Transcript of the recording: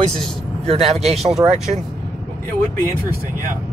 Is your navigational direction? It would be interesting, yeah.